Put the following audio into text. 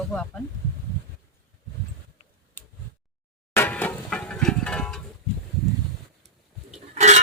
बघू आपण.